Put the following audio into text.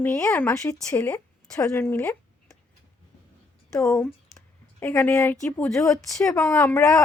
মেয়ে আর মাসির ছেলে, ছজন মিলে। তো এখানে আর কি পুজো হচ্ছে এবং আমরা।